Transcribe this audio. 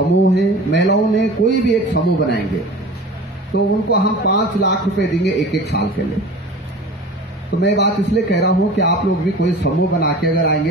समूह है, महिलाओं ने कोई भी एक समूह बनाएंगे तो उनको हम 5 लाख रुपए देंगे एक एक साल के लिए। तो मैं बात इसलिए कह रहा हूं कि आप लोग भी कोई समूह बना के अगर आएंगे।